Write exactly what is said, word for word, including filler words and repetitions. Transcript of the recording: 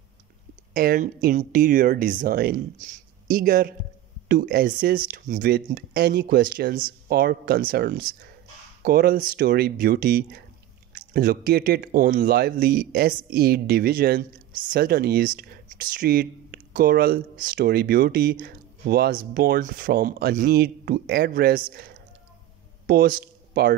And interior design. Eager to assist with any questions or concerns. Coral Story Beauty, located on lively S E Division, Sultan East Street, Coral Story Beauty was born from a need to address postpartum.